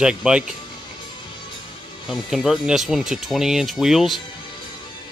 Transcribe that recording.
Bike. I'm converting this one to 20-inch wheels.